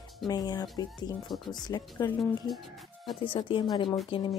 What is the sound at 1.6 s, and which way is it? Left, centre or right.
Speech, centre.